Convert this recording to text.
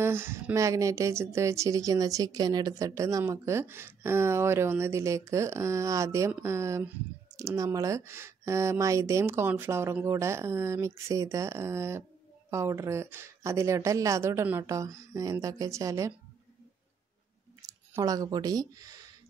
Magnet ചെയ്ത് വെച്ചിരിക്കുന്ന chicken എടുത്തിട്ട് നമുക്ക് ഓരോന്ന് ഇതിലേക്ക് ആദ്യം നമ്മൾ മൈദയും കോൺഫ്ലവറും കൂടെ മിക്സ് ചെയ്ത പൗഡർ അതിലോട്ട് എല്ലാതും ഇടണം കേട്ടോ. എന്തൊക്കെ വെച്ചാൽ മുളക് പൊടി,